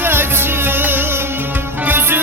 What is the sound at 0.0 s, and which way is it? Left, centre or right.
Music, right.